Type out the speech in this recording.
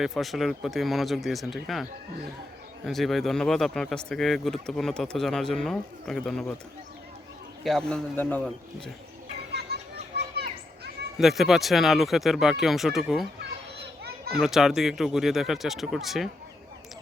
এই ফসলের প্রতি মনোযোগ দিয়েছেন, ঠিক না? জি ভাই, ধন্যবাদ আপনার কাছ থেকে গুরুত্বপূর্ণ তথ্য জানার জন্য আপনাকে ধন্যবাদ। আপনাদের ধন্যবাদ। জি, দেখতে পাচ্ছেন আলু ক্ষেতের বাকি অংশটুকু আমরা চারদিকে একটু ঘুরিয়ে দেখার চেষ্টা করছি।